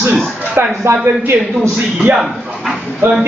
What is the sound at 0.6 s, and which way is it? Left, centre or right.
Speech, right.